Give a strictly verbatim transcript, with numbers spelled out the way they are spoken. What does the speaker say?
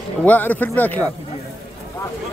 واعر في الماكلة.